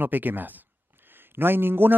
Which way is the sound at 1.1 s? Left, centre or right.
Right.